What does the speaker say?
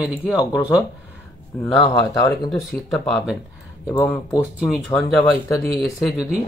দিকে অগ্রসর না হয়, তাহলে কিন্তু শীতটা পাবেন। এবং পশ্চিমী ঝঞ্ঝা বা ইত্যাদি এসে যদি